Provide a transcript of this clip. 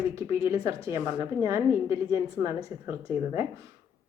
വിക്കിപീഡിയയിൽ search ചെയ്യാൻ പറഞ്ഞു. അപ്പോൾ ഞാൻ ഇന്റലിജൻസ് എന്നാണ് സെർച്ച് ചെയ്തത്.